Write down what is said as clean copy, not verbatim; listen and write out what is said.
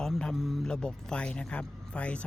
ร้อมทำระบบไฟนะครับ ไฟ